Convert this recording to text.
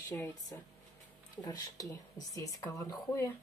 Получается горшки здесь каланхоэ.